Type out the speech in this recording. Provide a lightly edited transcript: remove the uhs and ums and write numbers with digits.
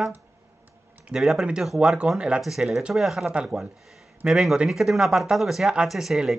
Debería permitir jugar con el HSL. De hecho, voy a dejarla tal cual. Me vengo, tenéis que tener un apartado que sea HSL.